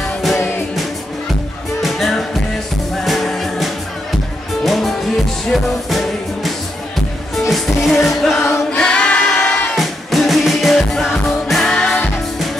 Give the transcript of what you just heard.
Way. Now pass the wine, wanna kiss your face. Stay up all night, we'll be up all night.